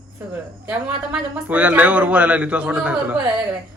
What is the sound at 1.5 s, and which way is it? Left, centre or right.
A man's voice, centre.